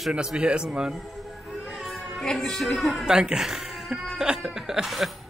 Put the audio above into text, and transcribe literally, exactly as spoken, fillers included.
Schön, dass wir hier essen waren. Gern geschehen. Danke.